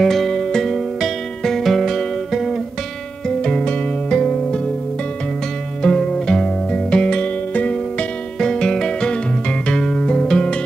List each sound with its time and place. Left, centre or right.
0.0 s music: centre
3.3 s music: centre
5.8 s music: left
8.4 s music: centre